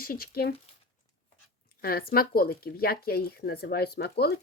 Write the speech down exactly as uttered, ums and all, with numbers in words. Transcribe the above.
Трішечки смаколиків, як я їх називаю, смаколики.